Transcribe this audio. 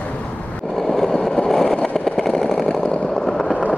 (no speech)